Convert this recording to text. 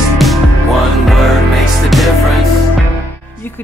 One word makes the difference. You could